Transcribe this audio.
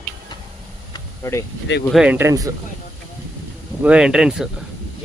ನೋಡಿ, ಇದೇ ಗುಹೆ ಎಂಟ್ರೆನ್ಸು, ಗುಹೆ ಎಂಟ್ರೆನ್ಸು.